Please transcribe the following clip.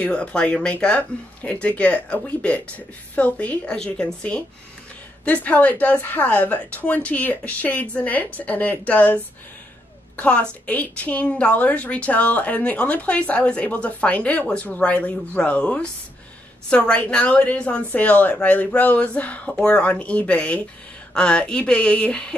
To apply your makeup. It did get a wee bit filthy, as you can see. This palette does have 20 shades in it, and it does cost $18 retail, and the only place I was able to find it was Riley Rose. So right now it is on sale at Riley Rose or on eBay. eBay